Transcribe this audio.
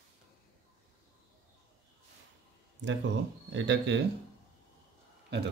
দেখো এটাকে।